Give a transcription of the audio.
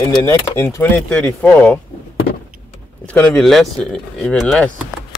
In 2034, it's going to be less, even less.